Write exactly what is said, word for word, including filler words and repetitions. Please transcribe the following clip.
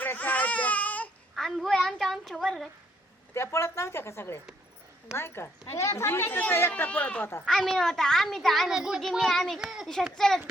सगळ्या शाळेतल्या? आम्ही होय, आमच्या आमच्या वर्गात. त्या पळत नव्हत्या का सगळ्या? नाही का? ही कसा एकटा पळत होता? आम्ही नव्हता, आम्ही तर आम्ही गुड्डी मी आम्ही दिशा चलत.